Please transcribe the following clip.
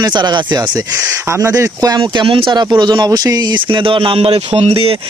চারা গাছে আছে। আপনাদের কেমন চারা প্রয়োজন অবশ্যই স্ক্রিনে দেওয়া নাম্বারে ফোন দিয়ে।